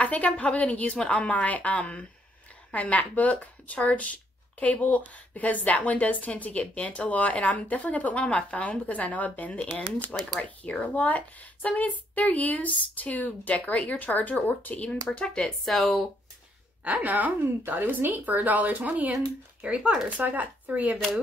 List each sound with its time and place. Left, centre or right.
0.0 s speech: left
15.6 s speech: centre
16.8 s a woman's voice: right